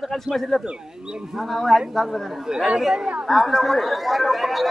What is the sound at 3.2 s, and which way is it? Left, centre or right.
Speech, centre.